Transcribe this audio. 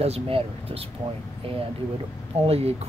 Doesn't matter at this point, and it would only